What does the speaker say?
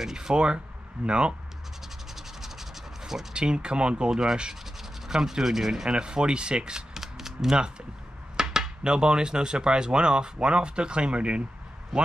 34. No. 14. Come on, Gold Rush. Come through, dude. And a 46. Nothing. No bonus, no surprise. One off. One off the claimer, dude. One.